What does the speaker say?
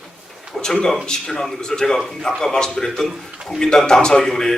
증감시켜놓는 것을 제가 아까 말씀드렸던 국민당 당사위원회.